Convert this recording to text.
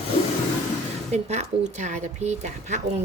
เป็นพระบูชาจ้ะพี่จ๋าพระองค์